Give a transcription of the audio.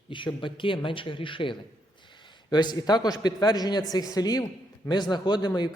І щоб батьки менше грішили. І ось і також підтвердження цих слів ми знаходимо і в